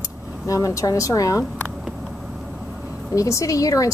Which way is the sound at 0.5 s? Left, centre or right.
Left.